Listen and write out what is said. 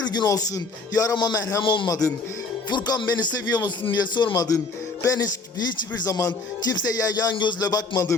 Gün olsun yarama merhem olmadın. Furkan beni seviyor musun diye sormadın. Ben hiçbir zaman kimseye yan gözle bakmadım.